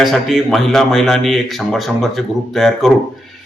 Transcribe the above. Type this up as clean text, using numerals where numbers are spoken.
यासाठी महिलांनी एक 100-100चे ग्रुप तयार करून.